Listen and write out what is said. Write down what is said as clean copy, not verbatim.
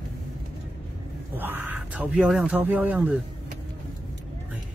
哇，超漂亮，超漂亮的！哎。